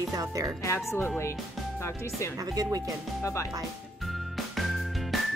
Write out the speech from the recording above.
Out there. Absolutely. Talk to you soon. Have a good weekend. Bye-bye. Bye.